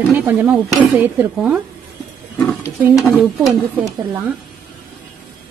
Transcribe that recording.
ஏற்கனவே கொஞ்சமாக உப்பு சேர்த்துருக்கோம். ஸோ இன்னும் கொஞ்சம் உப்பு வந்து சேர்த்துடலாம்.